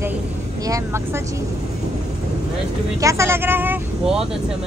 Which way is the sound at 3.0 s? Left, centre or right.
Centre.